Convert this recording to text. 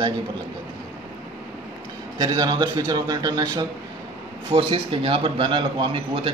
अदायगी पर लग जाती है। There is another feature of the international forces कि यहाँ पर बैनुल अक़वामी कुव्वतें।